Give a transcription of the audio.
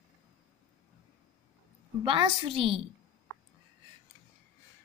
बांसुरी।